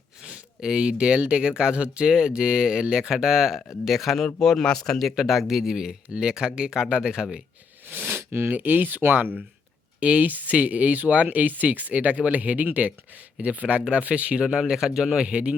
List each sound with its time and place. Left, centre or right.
0.2 s a sound: centre
1.3 s speech: right
3.8 s speech: centre
4.9 s speech: centre
7.9 s a sound: right
8.1 s a sound: right
8.4 s speech: right
10.0 s speech: right
14.4 s speech: centre